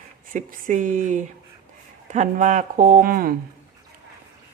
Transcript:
14 ธันวาคม